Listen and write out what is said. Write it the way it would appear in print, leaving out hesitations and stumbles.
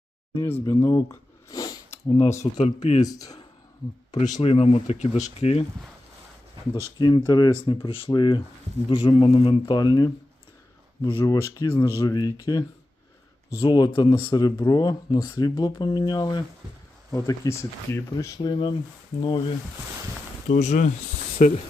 Збінок. У нас у Альпіст прийшли нам отакі дашки. Дашки інтересні, прийшли дуже монументальні, дуже важкі, з нержавійки. Золото на серебро, на срібло поміняли. Отакі сітки прийшли нам нові. Тоже.